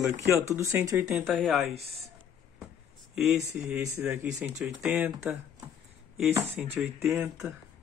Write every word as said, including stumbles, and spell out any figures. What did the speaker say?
Aqui, ó, tudo cento e oitenta reais. Esse, esses aqui cento e oitenta. Esse cento e oitenta.